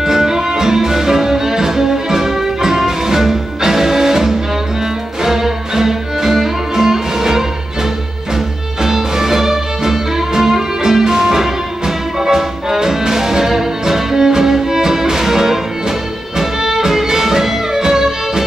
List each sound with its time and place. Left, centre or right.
0.0 s music: centre
8.8 s music: centre